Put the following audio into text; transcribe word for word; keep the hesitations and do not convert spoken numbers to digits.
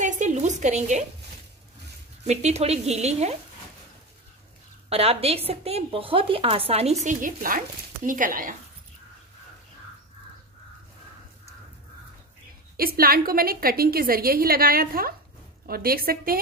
ऐसे लूज करेंगे, मिट्टी थोड़ी गीली है और आप देख सकते हैं बहुत ही आसानी से ये प्लांट निकल आया। इस प्लांट को मैंने कटिंग के जरिए ही लगाया था और देख सकते हैं।